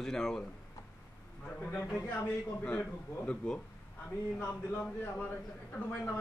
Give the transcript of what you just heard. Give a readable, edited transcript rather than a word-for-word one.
বুঝি না, আবার বলেন। চট্টগ্রাম থেকে আমি এই কম্পিউটারে ঢুকবো। ঢুকবো। আমি নাম দিলাম যে আমার একটা ডোমেইন নাম।